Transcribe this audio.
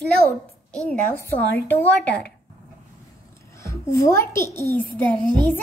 Floats in the salt water. What is the reason?